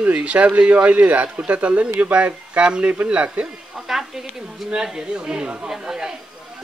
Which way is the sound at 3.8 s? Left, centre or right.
Centre.